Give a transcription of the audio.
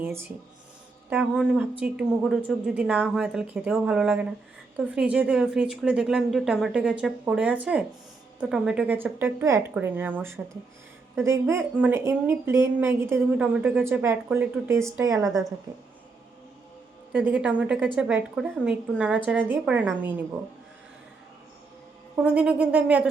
নিয়েছি। তা এখন ভাবছি একটু মুখরোচক যদি না হয় তাহলে খেতেও ভালো লাগে না। তো ফ্রিজ খুলে দেখলাম একটু টমেটো কেচাপ পড়ে আছে, তো টমেটো কেচাপটা একটু অ্যাড করে নিলাম ওর সাথে। তো দেখবে মানে এমনি প্লেন ম্যাগিতে তুমি tomato ketchup add করলে একটু টেস্টটাই আলাদা থাকে। তো এদিকে tomato ketchup add করে আমি একটু নাড়াচাড়া দিয়ে পরে নামিয়ে নেব। কোনোদিনও কিন্তু আমি এত